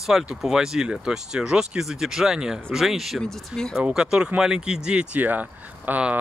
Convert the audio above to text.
Асфальту повозили, то есть жесткие задержания женщин, детьми, у которых маленькие дети.